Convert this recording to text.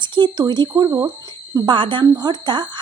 আজকে তৈরি করব বাদাম ভর্তা।